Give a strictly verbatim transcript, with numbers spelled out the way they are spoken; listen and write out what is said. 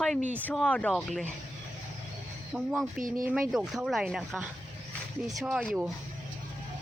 ค่อยมีช่อดอกเลย มะม่วงปีนี้ไม่ดกเท่าไหร่นะคะ มีช่ออยู่